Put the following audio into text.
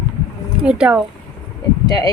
এটাও। এটা।